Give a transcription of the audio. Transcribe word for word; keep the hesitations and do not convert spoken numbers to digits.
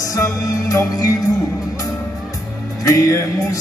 Sa mnom idu dvije.